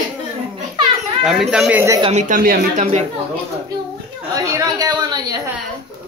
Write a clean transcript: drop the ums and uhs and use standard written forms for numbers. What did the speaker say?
A mí también, Jack, a mí también, a mí también. Oh, you don't get one on your head.